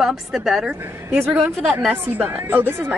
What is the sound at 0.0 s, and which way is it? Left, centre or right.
Speech, centre.